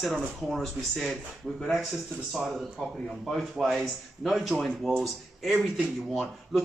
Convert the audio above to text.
Set on a corner, as we said, we've got access to the side of the property on both ways, no joined walls, everything you want. Look.